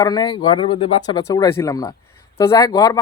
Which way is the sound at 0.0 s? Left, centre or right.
Centre.